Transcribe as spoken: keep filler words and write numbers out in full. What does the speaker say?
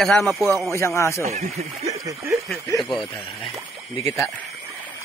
Kasama po akong isang aso. Ito po, ito. Hindi kita.